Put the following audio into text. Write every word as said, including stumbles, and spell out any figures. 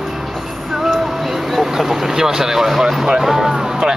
こっから撮ってる。来ましたね、これこれこれこれこれ。